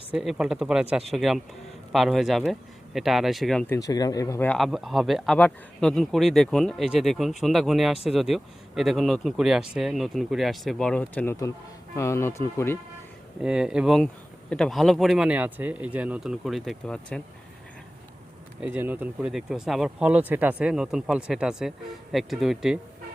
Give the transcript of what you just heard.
এই ফলটা তো প্রায় 400 গ্রাম পার হয়ে যাবে, এটা 250 গ্রাম 300 গ্রাম এভাবে হবে। আবার নতুন কুড়ি দেখুন, এই যে দেখুন সন্ধ্যা ঘনিয়ে আসছে যদিও, এই দেখুন নতুন কুড়ি আসছে, নতুন কুড়ি আসছে, বড় হচ্ছে নতুন নতুন কুড়ি, এবং এটা ভালো পরিমাণে আছে। এই যে নতুন কুড়ি দেখতে পাচ্ছেন, এই যে নতুন কুড়ি দেখতে পাচ্ছেন। আবার ফলও সেট আছে, নতুন ফল সেট আছে একটি দুইটি।